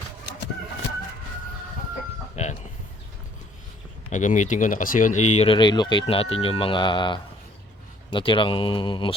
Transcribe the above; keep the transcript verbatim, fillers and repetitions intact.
Yan. Gagamitin ko na kasi yun, i-relocate natin yung mga natirang.